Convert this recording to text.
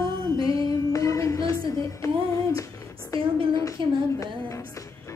Be moving close to the edge, still be looking my best.